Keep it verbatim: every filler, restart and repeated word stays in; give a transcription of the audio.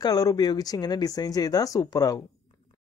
Colour ഉപയോഗിച്ച് ഇങ്ങനെ design ചെയ്താൽ സൂപ്പറാവും.